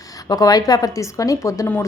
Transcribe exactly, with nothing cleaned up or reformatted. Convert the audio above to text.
ఒక white paper తీసుకొని పొద్దున్న మూడు.